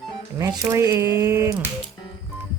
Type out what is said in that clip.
แม่ช่วยเอง